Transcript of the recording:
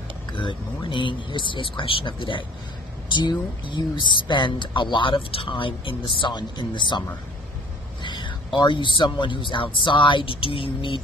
Good morning. Here's today's question of the day. Do you spend a lot of time in the sun in the summer? Are you someone who's outside? Do you need